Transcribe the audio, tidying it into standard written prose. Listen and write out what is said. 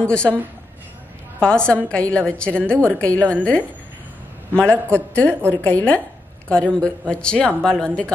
அங்குசம் பாசம் கையில் வச்சிருந்து ஒரு கையில் வந்து மலர் கொத்து, ஒரு கையில் கரும்பு வச்சு அம்பாள் வந்து.